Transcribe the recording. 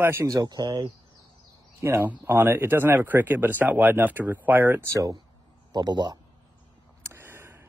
Flashing's okay, you know, on it. It doesn't have a cricket, but it's not wide enough to require it, so blah, blah, blah.